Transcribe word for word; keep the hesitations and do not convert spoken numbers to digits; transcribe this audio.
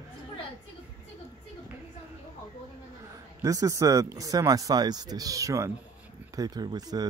This is a semi-sized Xuan paper with a